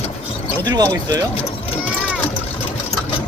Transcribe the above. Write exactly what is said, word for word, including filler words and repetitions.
어디로 가고 있어요?